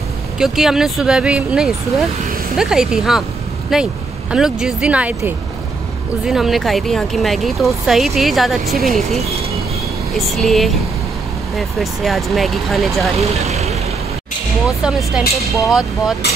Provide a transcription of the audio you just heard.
क्योंकि हमने सुबह भी नहीं, सुबह सुबह खाई थी, हाँ नहीं, हम लोग जिस दिन आए थे उस दिन हमने खाई थी यहाँ की मैगी, तो सही थी, ज़्यादा अच्छी भी नहीं थी, इसलिए मैं फिर से आज मैगी खाने जा रही हूँ। मौसम इस टाइम पे बहुत बहुत।